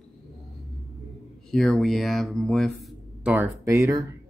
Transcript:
Here we have him with Darth Vader.